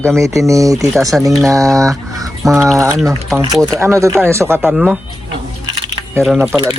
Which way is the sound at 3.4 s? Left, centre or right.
Centre.